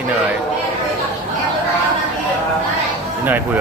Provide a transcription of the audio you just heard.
เนย พี่เนยคุย